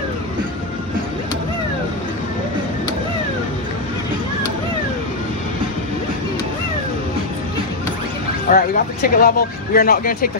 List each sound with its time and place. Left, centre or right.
8.5 s speech: left